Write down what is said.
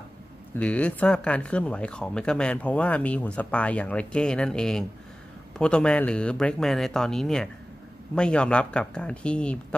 หรือทราบการเคลื่อนไหวของเมกาแมนเพราะว่ามีหุ่น spy อย่างเรเก้นั่นเอง โปรโตแมนหรือเบรกแมนในตอนนี้เนี่ย ไม่ยอมรับกับการที่